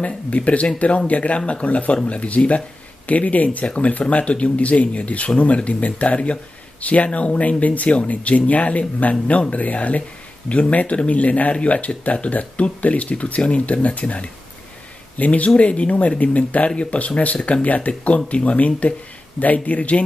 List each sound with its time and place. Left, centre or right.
0.0 s speech: left